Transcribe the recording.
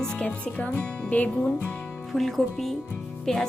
Capsicum, বেগুন, ফুলকপি, পেঁয়াজ।